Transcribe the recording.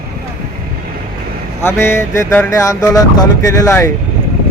आम्ही जे धरणे आंदोलन चालू केलेलं आहे.